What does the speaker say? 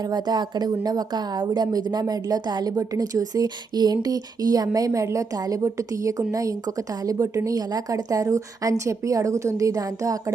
తర్వాత అక్కడ ఉన్న ఒక ఆవిడ మిథున మెడలో తాళిబొట్టును చూసి, ఏంటి ఈ అమ్మాయి మెడలో తాళిబొట్టు తీయకున్నా ఇంకొక తాళిబొట్టును ఎలా కడతారు అని చెప్పి అడుగుతుంది. దాంతో అక్కడ.